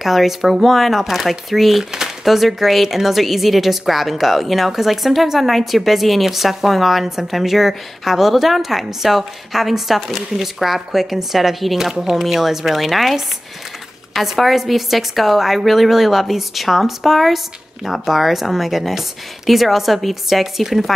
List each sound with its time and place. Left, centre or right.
0.0 s a woman's voice: centre